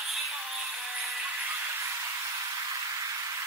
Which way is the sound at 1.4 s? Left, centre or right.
Right.